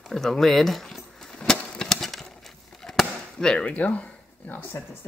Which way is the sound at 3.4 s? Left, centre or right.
Centre.